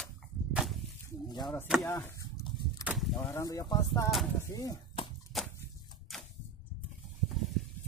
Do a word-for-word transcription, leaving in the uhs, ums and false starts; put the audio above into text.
Y ahora sí, ya, ya va agarrando ya pasta, así.